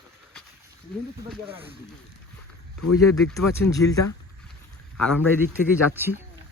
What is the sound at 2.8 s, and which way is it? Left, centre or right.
Speech, left.